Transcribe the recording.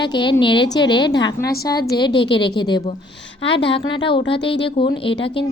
নেড়ে চেড়ে ঢাকনার সাহায্যে ঢেকে রেখে দেব। আর ঢাকনাটা ওঠাতেই দেখুন এটা কিন্তু।